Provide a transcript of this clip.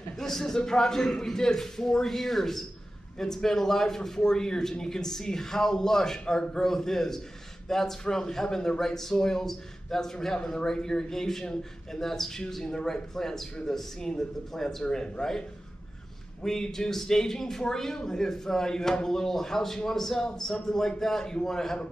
This is a project we did 4 years. It's been alive for 4 years, and you can see how lush our growth is. That's from having the right soils, that's from having the right irrigation, and that's choosing the right plants for the scene that the plants are in, right? We do staging for you if you have a little house you want to sell, something like that. You want to have a